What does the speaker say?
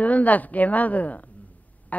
るんですけど。